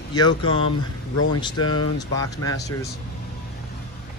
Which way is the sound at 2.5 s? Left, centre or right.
Centre.